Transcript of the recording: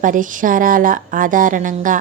పరిష్కారాల ఆధారంగా.